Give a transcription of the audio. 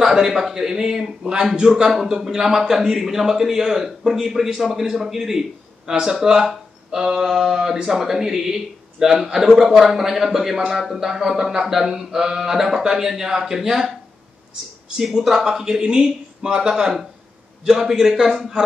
Dari Pak Kikir ini menganjurkan untuk menyelamatkan diri, ayo pergi, pergi, selamatkan diri, selamatkan diri. Nah, setelah diselamatkan diri, dan ada beberapa orang yang menanyakan bagaimana tentang hewan ternak dan ladang pertaniannya, akhirnya si putra Pak Kikir ini mengatakan, jangan pikirkan.